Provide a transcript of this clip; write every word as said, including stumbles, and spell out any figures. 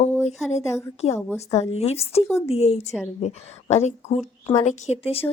ও এখানে দেখো কি অবস্থা, লিপস্টিকও দিয়েই ছাড়বে, মানে ঘুর মানে খেতে এসেও।